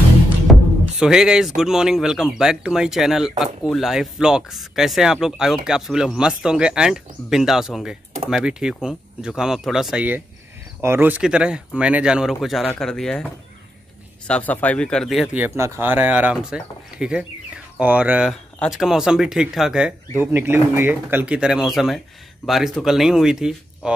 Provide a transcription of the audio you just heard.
So hey guys, good morning, welcome back to my channel Akku life vlogs. कैसे हैं आप लोग? I hope कि आप सभी लोग मस्त होंगे एंड बिंदास होंगे। मैं भी ठीक हूँ, जुकाम अब थोड़ा सही है। और रोज़ की तरह मैंने जानवरों को चारा कर दिया है, साफ़ सफाई भी कर दी है, तो ये अपना खा रहे हैं आराम से, ठीक है। और आज का मौसम भी ठीक ठाक है, धूप निकली हुई है, कल की तरह मौसम है। बारिश तो कल नहीं हुई थी।